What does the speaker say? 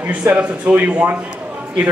You set up the tool you want, either.